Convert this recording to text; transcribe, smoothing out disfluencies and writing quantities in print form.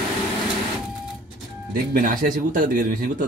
দেখবেন আশে আশে গুতা দিকে মেশিন গুতা।